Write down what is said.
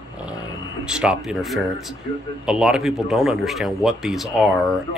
stop interference. A lot of people don't understand what these are.